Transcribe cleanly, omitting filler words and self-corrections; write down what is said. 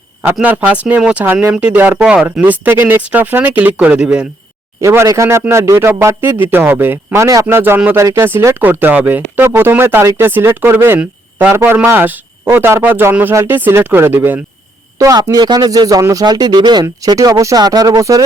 আপনার first name ও সারনেমটি দেওয়ার পর নিচ থেকে নেক্সট অপশানে ক্লিক করে দিবেন। এবার এখানে আপনার ডেট অফ বার্থটি দিতে হবে, মানে আপনার জন্ম তারিখটা সিলেক্ট করতে হবে। তো প্রথমে তারিখটা সিলেক্ট করবেন, তারপর মাস ও তারপর জন্মসালটি সিলেক্ট করে দিবেন। তো আপনি এখানে যে জন্মসালটি দিবেন সেটি অবশ্যই 18 বছরের।